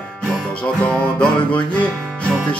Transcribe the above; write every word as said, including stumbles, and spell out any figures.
J'entends, j'entends dans le grenier chanter.